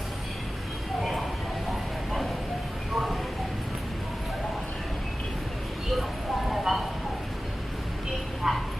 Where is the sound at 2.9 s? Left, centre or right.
Centre.